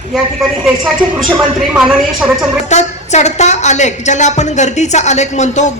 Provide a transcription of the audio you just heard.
या ठिकाणी देशाचे कृषी मंत्री माननीय शरदचंद्र चढता आलेख, ज्याला आपण गर्दीचा आलेख म्हणतो.